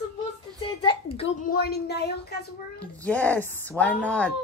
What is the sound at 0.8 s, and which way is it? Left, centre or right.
A woman's voice, centre.